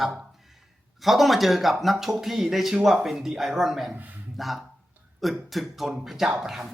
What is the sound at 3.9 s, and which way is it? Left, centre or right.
Speech, right.